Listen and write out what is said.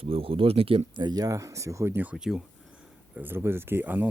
Особливо художники. Я сьогодні хотів зробити такий анонс.